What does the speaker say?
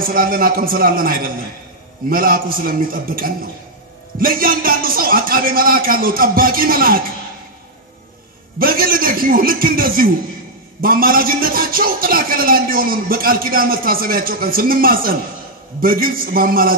ስላለን አቅም ስላለን አይደለም፣ መልአኩ ስለሚጠብቀን ነው። ለእያንዳንዱ ሰው አቃቤ መልአክ አለው፣ ጠባቂ መልአክ። በግል ደግሞ ልክ እንደዚሁ በአማላጅነታቸው ጥላ ከለላ እንዲሆኑን በቃል ኪዳን መታሰቢያቸው ቀን ስንማጸን በግልጽ በአማላጅ።